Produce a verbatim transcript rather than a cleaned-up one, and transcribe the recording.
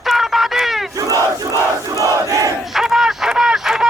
জন্মদিন। শুভ শুভ শুভ দিন। শুভ শুভ শুভ।